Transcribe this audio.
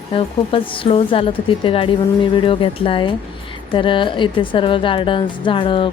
खूपच स्लो चालत होती ते गाडी, म्हणून मी व्हिडिओ घेतला आहे. तर इथे सर्व गार्डन्स, झाडं.